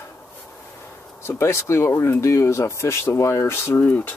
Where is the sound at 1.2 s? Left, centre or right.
Left.